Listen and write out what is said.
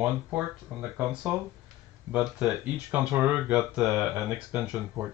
One port on the console, but each controller got an expansion port.